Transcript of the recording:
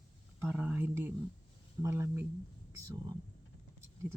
Para hindi malamig. So, dito.